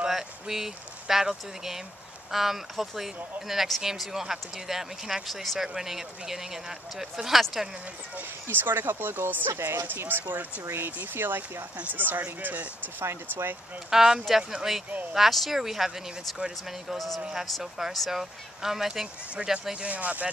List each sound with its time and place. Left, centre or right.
0.0 s speech: centre
5.3 s speech: centre
8.5 s speech: right
13.8 s speech: centre
16.9 s speech: centre
17.2 s speech: centre
19.9 s speech: right